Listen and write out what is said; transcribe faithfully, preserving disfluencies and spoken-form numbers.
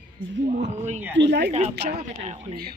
ওই।